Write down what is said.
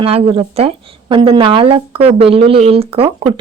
ಚೆನ್ನಾಗಿರುತ್ತೆ. ಒಂದು 4 ಬೆಳ್ಳುಳ್ಳಿ ಇಲ್ಕು.